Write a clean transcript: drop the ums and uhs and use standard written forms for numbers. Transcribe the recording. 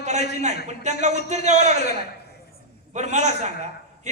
करायची नाही, पण त्यांना उत्तर द्यावं लागलं का नाही? बरं, मला सांगा.